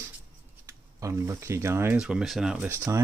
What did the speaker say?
Unlucky guys, we're missing out this time.